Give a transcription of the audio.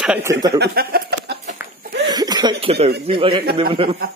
Kaget aku. Kaget aku. Sumpah kaget bener.